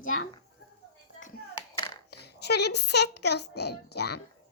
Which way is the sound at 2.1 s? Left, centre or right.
Left.